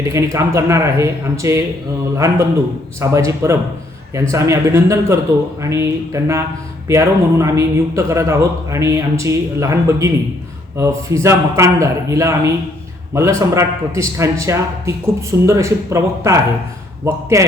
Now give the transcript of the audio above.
ठिकाणी काम करणार आहे. आमचे लहान बंधू साबाजी परब यांचं आम्ही अभिनंदन करतो आणि त्यांना PRO म्हणून आम्ही नियुक्त करत आहोत. आणि आमची लहान भगिनी फिजा मकानदार हिला आम्ही मल्लसम्राट प्रतिष्ठानच्या, ती खूप सुंदर अशी प्रवक्ता आहे, वक्त्या.